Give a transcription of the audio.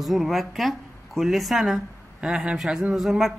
مكة كل سنة. إحنا مش عايزين نزور مكة.